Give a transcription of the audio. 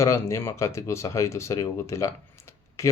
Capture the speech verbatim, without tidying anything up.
ನೇಮಕಾತಿಗೂ ಸಹ ಇದು ಸರಿ ಹೋಗುತ್ತಿಲ್ಲ.